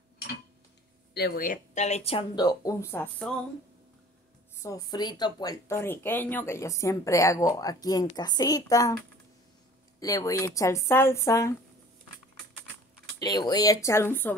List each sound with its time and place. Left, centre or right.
1.1 s speech: left; by 3.3 s centre
4.6 s speech: centre
9.9 s speech: centre
13.2 s speech: centre